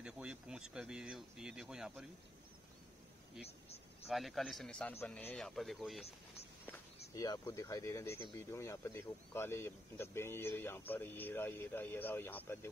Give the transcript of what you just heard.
देखो ये पूंछ पर भी, ये देखो यहाँ पर भी ये काले काले से निशान बने हैं। यहाँ पर देखो ये आपको दिखाई दे रहे हैं, देखें वीडियो में। यहाँ पर देखो काले धब्बे हैं, ये यहाँ पर, ये रहा, ये रहा, ये रहा। और यहाँ पर देखो।